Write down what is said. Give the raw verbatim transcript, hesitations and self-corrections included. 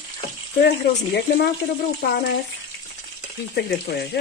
To je hrozný. Jak nemáte dobrou pánev, víte, kde to je, že?